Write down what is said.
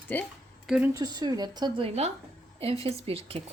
Görüntüsüyle, tadıyla enfes bir kek.